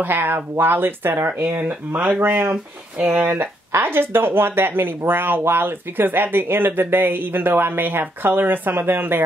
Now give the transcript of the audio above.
Have wallets that are in monogram, and I just don't want that many brown wallets because at the end of the day, even though I may have color in some of them, they